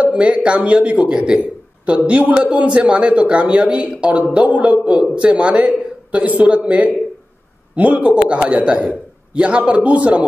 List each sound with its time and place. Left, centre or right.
0.0 s a man's voice: centre